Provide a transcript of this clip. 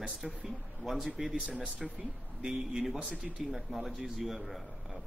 Semester fee. Once you pay the semester fee, the university team acknowledges your